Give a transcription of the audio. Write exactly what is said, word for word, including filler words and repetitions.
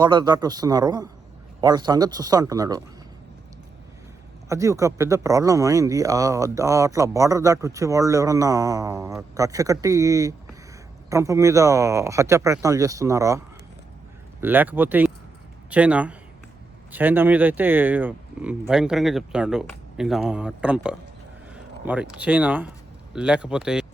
Border దాటి వస్తున్నారో వాళ్ళ సంగతి చూస్తా అంటున్నాడు. అది ఒక పెద్ద ప్రాబ్లం అయింది. ఆ- ఆ అట్లా బార్డర్ దాటి వచ్చే వాళ్ళు ఎవరన్నా కక్ష కట్టి ట్రంప్ మీద హత్యా ప్రయత్నాలు చేస్తున్నారా, లేకపోతే చైనా చైనా మీద అయితే భయంకరంగా చెప్తున్నాడు ఈయన ట్రంప్. మరి చైనా లేకపోతే.